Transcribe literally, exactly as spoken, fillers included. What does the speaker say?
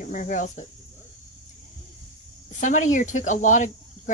Can't remember who else, but somebody here took a lot of